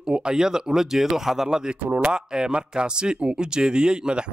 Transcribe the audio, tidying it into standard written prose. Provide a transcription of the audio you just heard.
Uu ayada ula jeedo hadaladii kululaa ee markaasi uu u jeediyey.